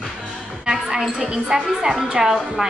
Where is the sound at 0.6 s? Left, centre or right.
Centre.